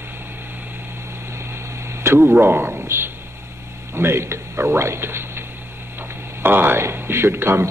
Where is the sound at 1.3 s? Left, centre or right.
Right.